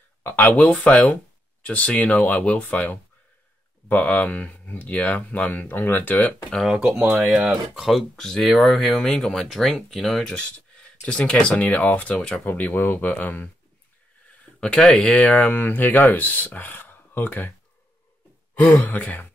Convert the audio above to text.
I will fail, just so you know, I will fail. But yeah, I'm gonna do it. I've got my Coke Zero here with me, got my drink, you know, just in case I need it after, which I probably will. But okay, here goes. Okay. Okay.